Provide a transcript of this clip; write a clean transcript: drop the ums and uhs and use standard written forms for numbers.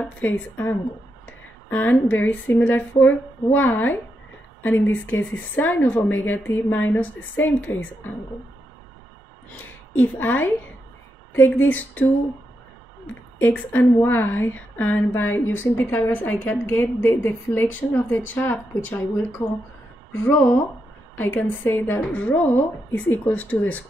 Phase angle. And very similar for y, and in this case it's sine of omega t minus the same phase angle. If I take these two x and y, and by using Pythagoras I can get the deflection of the shaft, which I will call rho, I can say that rho is equals to the